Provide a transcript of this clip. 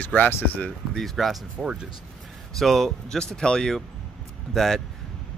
Grasses, these grass and forages. So just to tell you that